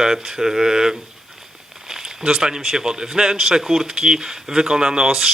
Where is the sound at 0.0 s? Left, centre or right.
Centre.